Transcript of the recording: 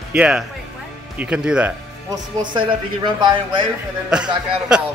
Yeah. Wait, what? You can do that. We'll set up, you can run by and wave, and then run back out of all.